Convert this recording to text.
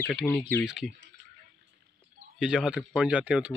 Cutting नहीं की हुई इसकी। ये जहाँ तक पहुँच जाते हैं तो।